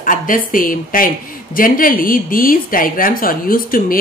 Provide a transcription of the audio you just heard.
At the same time. Generally, these diagrams are used to make